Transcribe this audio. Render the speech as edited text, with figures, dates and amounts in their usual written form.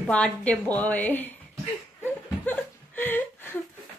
Birthday boy.